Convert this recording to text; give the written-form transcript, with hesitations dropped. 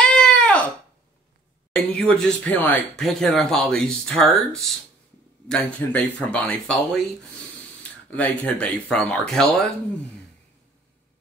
Yeah! And you would just be like picking up all these turds. They could be from Bonnie Foley. They could be from Arkella.